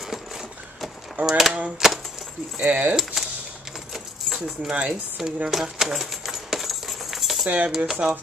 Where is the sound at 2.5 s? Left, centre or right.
Right.